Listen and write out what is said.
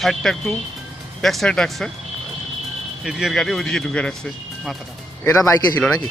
সাইডটা একটু back side রাখছে, এদিকের গাড়ি ওইদিকে ঢুকে রাখছে মাথাটা। এটা বাইকে ছিল নাকি?